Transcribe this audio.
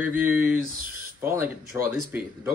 Reviews. Finally get to try this beer, the